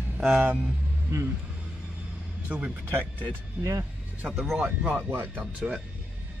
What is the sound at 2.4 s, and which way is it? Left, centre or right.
Speech, right.